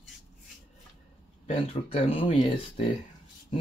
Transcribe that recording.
Pentru că nu este.